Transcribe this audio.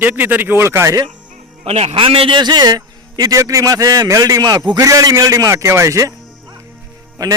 ટેકરી તરીકે ઓળખાય છે. અને સામે જે છે એ ટેકરી માથે મેલડીમાં, ઘુઘરિયાળી મેલડીમાં કહેવાય છે. અને